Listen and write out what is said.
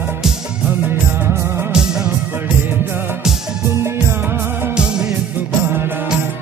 हमें आना पड़ेगा दुनिया में दोबारा।